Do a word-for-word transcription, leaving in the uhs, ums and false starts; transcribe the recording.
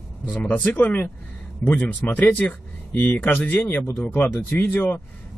За мотоциклами, будем смотреть их. И каждый день я буду выкладывать видео.